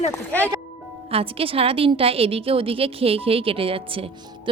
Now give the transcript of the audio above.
আজকে সারাদিনটা এদিকে ওদিকে খেয়ে খেয়েই কেটে যাচ্ছে। তো।